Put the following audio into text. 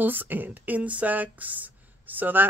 And insects. So that